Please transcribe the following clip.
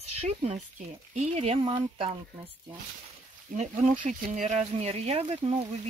Сшибности и ремонтантности. Внушительный размер ягод, но вы